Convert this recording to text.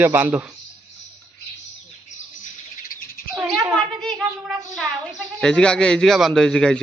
বান্ধ। এই জায়গা আগে, এই জায়গা বান্ধ, এই জায়গা।